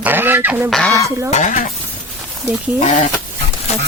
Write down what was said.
জন্য এখানে বসেছিল। দেখি।